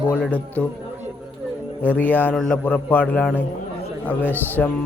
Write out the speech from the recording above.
ബോളെടുത്തു എറിയാനുള്ള പുറപ്പാടിലാണ്. ആവേശം.